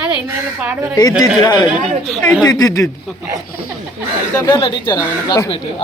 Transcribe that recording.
ಇಜ್ಜಿ ಇಜ್ಜಿ ಇಜ್ಜಿ ಇಜ್ಜಿ ಇಜ್ಜಿ. ಟೀಚರ್ ಅವನ ಕ್ಲಾಸ್ಮೇಟ್.